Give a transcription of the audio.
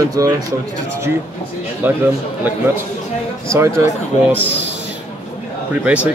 Center, so TCG, like them, like that. Side deck was pretty basic.